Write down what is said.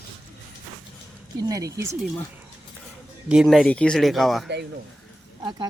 કિન્નરી ખીચડીમાં. ગિરનારી ખીચડી ખાવા. આખા.